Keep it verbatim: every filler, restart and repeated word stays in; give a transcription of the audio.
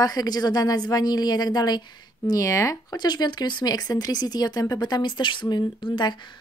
Gdzie dodana jest wanilia i tak dalej. Nie, chociaż wyjątkiem jest w sumie Eccentricity J M P, bo tam jest też w sumie w nutach.